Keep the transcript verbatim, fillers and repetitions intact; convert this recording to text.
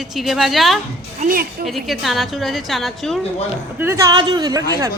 চিড়ে ভাজা, আমি একটু এদিকে চানাচুর আছে, চানাচুর। তুই তো চানাচুর দিলি, কি খাবি?